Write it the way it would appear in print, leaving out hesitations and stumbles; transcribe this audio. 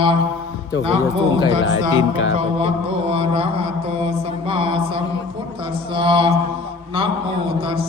เจ้าก็อย่าซูมใกล้หลาย ตีนกา Namo tassa bhagavato arahato sammāsambuddhassa. Namo tassa